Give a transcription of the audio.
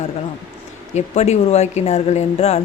எப்படி உருவாக்கினார்கள் என்றால்.